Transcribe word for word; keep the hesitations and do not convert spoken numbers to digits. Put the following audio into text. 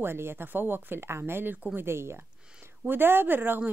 وليتفوق في الأعمال الكوميدية، وده بالرغم.